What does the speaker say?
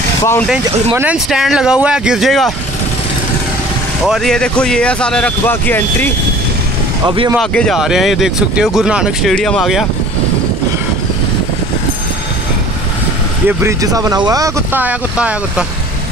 Fountain मनन stand लगा हुआ है, गिर जाएगा। और ये देखो, ये है सारा रकबा की एंट्री। अभी हम आगे जा रहे हैं, ये देख सकते हो गुरु नानक स्टेडियम आ गया। ये ब्रिज सा बना हुआ है। कुत्ता आया, कुत्ता आया, कुत्ता।